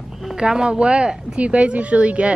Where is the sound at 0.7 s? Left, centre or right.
Right.